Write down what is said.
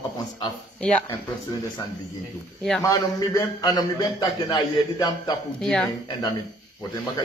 Op ons af. En plotseling den sani bigin tu. Maar a no mi ben taki en, na a yee di de na mi tapu gi en, en dan mi poti en baka